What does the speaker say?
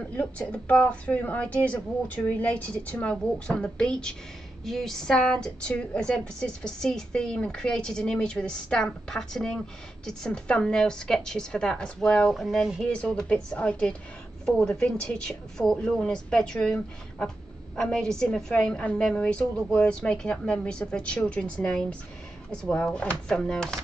Looked at the bathroom, ideas of water, related it to my walks on the beach. Used sand as emphasis for sea theme and created an image with a stamp patterning. Did some thumbnail sketches for that as well. And then here's all the bits I did for the vintage for Lorna's bedroom. I made a Zimmer frame and memories, all the words making up memories of her children's names as well, and thumbnail.